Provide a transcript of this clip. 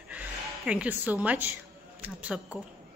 Thank you so much आप सबको।